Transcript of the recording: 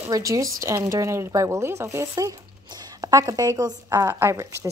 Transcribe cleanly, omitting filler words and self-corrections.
Reduced and donated by Woollies, obviously. A pack of bagels. I ripped this